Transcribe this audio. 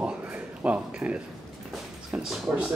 Well, kind of. It's kind of squat.